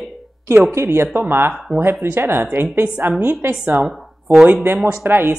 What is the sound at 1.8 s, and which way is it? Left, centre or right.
Speech, right.